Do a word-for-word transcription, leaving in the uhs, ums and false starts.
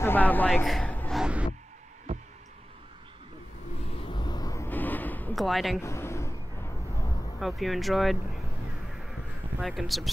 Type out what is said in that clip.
About, like, gliding. Hope you enjoyed. Like and subscribe.